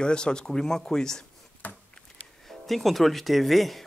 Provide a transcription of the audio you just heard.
E olha só, descobri uma coisa. Tem controle de TV?